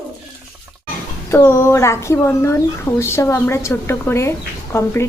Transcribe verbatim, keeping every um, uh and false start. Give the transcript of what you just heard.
তো রাখি বন্ধন উৎসব আমরা ছোট্ট করে কমপ্লিট।